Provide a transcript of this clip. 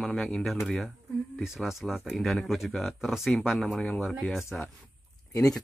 Nama-nama yang indah, Lur, ya. Di sela-sela keindahan itu juga tersimpan nama-nama yang luar biasa. Ini.